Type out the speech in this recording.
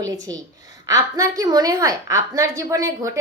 বলেছেই। আপনার কি মনে হয় আপনার জীবনে ঘটে